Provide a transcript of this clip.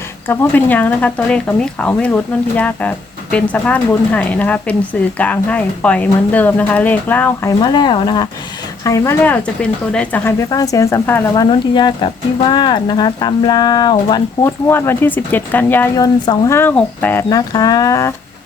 ก็เพราะเป็นหยังนะคะ ตัวเลขก็มีเขาไม่รุดนนทิยาก็เป็นสะพานบุญให้นะคะ เป็นสื่อกลางให้ปล่อยเหมือนเดิมนะคะ เลขเล่าไหมาแล้วนะคะ ไหมาแล้วจะเป็นตัวได้จะให้ไปฟังเสียงสัมภาษณ์ระหว่างนนทิยากับพี่วาดนะคะตำลาววันพุธงวดวันที่ 17 กันยายน 2568 นะคะ